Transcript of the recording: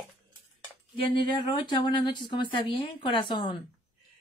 Yanira Rocha, buenas noches, ¿cómo está? Bien, corazón.